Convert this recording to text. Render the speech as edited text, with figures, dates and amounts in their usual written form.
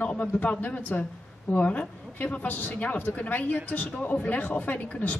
Om een bepaald nummer te horen. Geef alvast een signaal of dan kunnen wij hier tussendoor overleggen of wij die kunnen spelen.